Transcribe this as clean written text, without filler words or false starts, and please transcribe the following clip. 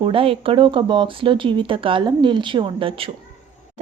కూడా ఎక్కడో ఒక బాక్స్లో జీవితకాలం నిలిచి ఉండొచ్చు.